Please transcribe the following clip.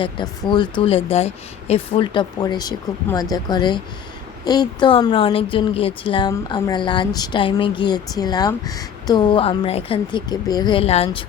একটা ফুল তুলে দেয়, এই ফুলটা পরে সে খুব মজা করে। এই তো আমরা অনেকজন গিয়েছিলাম, আমরা লাঞ্চ টাইমে গিয়েছিলাম। তো আমরা এখান থেকে বের হয়ে লাঞ্চ।